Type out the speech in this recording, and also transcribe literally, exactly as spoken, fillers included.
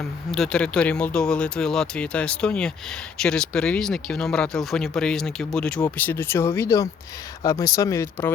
До території Молдови, Литви, Латвії та Естонії через перевізників. Номера телефонів перевізників будуть в описі до цього відео. А ми самі відправляємо.